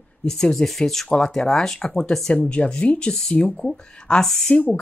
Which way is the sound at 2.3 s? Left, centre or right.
Left.